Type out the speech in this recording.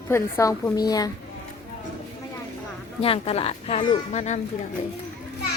เพิ่นซองผู้เมีย ย่างตลาดพาลูกมานำพี่น้องเลย